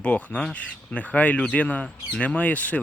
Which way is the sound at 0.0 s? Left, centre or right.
Left.